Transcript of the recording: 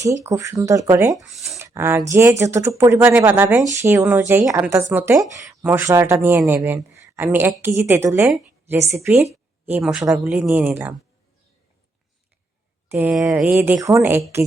খুব সুন্দর করে। আর যে যতটুকু পরিমাণে বানাবেন সেই অনুযায়ী আন্দাজ মতে মশলাটা নিয়ে নেবেন। আমি 1 কেজি তেঁতুলের রেসিপির এই মশলাগুলি নিয়ে নিলাম। তো এই দেখুন 1 কেজি।